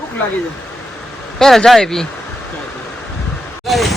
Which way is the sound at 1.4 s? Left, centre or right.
Centre.